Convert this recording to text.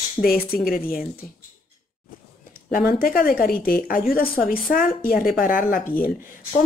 De este ingrediente. La manteca de karité ayuda a suavizar y a reparar la piel.